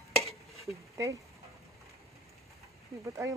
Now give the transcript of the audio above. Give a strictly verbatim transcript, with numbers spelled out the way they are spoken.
Okay. Ba't ayaw